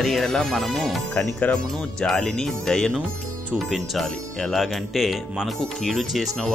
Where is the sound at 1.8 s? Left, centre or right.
Centre.